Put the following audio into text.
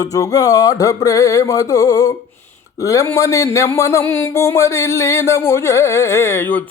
గాఢ ప్రేమతో లెమ్మని నెమ్మనంబు మరి లీనము చేయు.